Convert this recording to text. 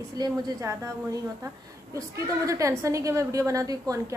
इसलिए मुझे ज़्यादा वो नहीं होता। उसकी तो मुझे टेंशन नहीं कि मैं वीडियो बनाती हूँ कौन क्या।